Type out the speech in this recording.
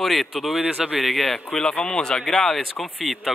Caporetto dovete sapere che è quella famosa grave sconfitta.